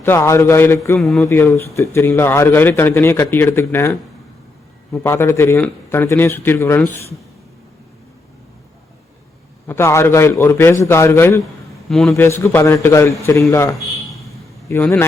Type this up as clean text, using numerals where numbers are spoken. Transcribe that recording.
மொத்தம் 6 காயிலுக்கு 360 சுற்று, சரிங்களா? 6 காயிலும் தனித்தனியாக கட்டி எடுத்துக்கிட்டேன். உங்க பார்த்தாலே தெரியும், தனித்தனியாக சுற்றி இருக்கு ஃப்ரெண்ட்ஸ். மொத்தம் 6 காயில், ஒரு பேஸுக்கு 6 காயில், 3 பேஸுக்கு 18 காயில், சரிங்களா? இது வந்து.